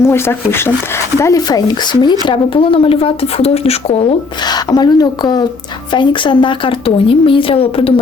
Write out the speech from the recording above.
Ось так вийшло. Далі Фенікс. Мені треба було намалювати в художню школу малюнок Фенікса на картоні. Мені треба було придумати.